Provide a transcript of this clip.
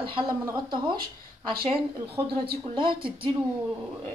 الحلة ما نغطيهاش عشان الخضرة دي كلها تديله.